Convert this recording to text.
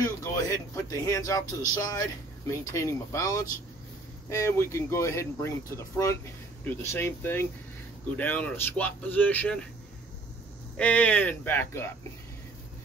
Go ahead and put the hands out to the side, maintaining my balance, and we can go ahead and bring them to the front. Do the same thing, go down in a squat position and back up.